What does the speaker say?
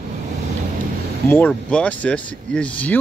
More buses as